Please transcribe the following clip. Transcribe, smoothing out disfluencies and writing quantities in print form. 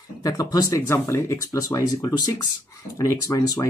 त्यातलं first example आहे x plus y is equal to 6 आणि x minus Y.